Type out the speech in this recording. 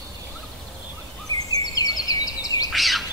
(no speech)